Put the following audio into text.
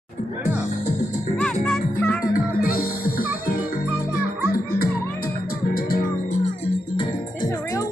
Yeah. That turtle that's having his head out up in the air is a real one. It's a real